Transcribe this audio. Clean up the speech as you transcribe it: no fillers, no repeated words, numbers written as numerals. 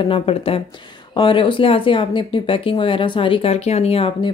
करना पड़ता है और उस लिहाज से आपने अपनी पैकिंग वगैरह सारी करके आनी है। आपने।